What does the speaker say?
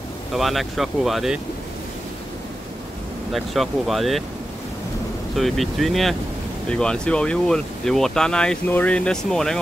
Have our next truck over there. Next truck over there. So we between here, we go and see what we hold. The water nice, no rain this morning.